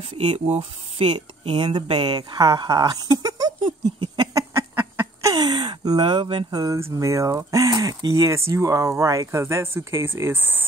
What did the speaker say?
It will fit in the bag. Ha ha. Love and hugs, Mel. Yes, you are right, because that suitcase is